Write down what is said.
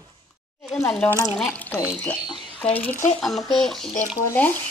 ഇത് നല്ലോണം അങ്ങനെ കഴുകുക. കഴുകിയിട്ട് നമുക്ക് ഇതേപോലെ.